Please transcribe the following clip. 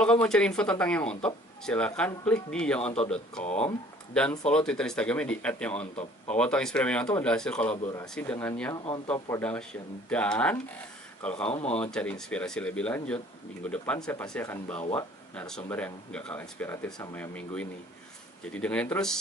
Kalau kamu mau cari info tentang Yang On Top, silakan klik di youngontop.com dan follow Twitter Instagramnya di @youngontop. Power Talk Inspirasi Yang On Top adalah hasil kolaborasi dengan Yang On Top Production. Dan kalau kamu mau cari inspirasi lebih lanjut, minggu depan saya pasti akan bawa narasumber yang gak kalah inspiratif sama yang minggu ini. Jadi dengerin terus.